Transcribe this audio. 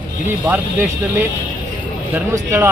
ಇಡೀ ಭಾರತ ದೇಶದಲ್ಲಿ ಧರ್ಮಸ್ಥಳ.